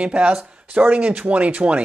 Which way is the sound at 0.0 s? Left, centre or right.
Right.